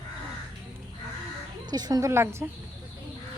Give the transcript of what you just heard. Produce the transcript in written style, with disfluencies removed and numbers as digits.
কি সুন্দর লাগছে।